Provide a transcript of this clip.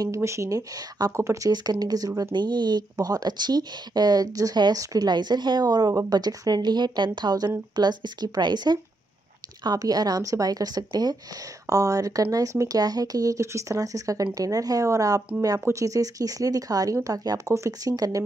महंगी मशीनें आपको परचेज़ करने की ज़रूरत नहीं है। ये एक बहुत अच्छी जो है स्टेरिलाइज़र है और बजट फ्रेंडली है। 10,000 प्लस इसकी प्राइस है। आप ये आराम से बाय कर सकते हैं। और करना इसमें क्या है कि ये कुछ इस तरह से इसका कंटेनर है और मैं आपको चीज़ें इसकी इसलिए दिखा रही हूँ ताकि आपको फिक्सिंग करने में।